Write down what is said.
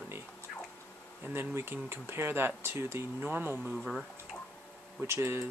And then we can compare that to the normal mover, which is